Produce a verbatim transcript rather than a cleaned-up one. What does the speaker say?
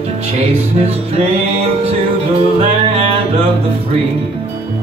To chase his dream to the land of the free.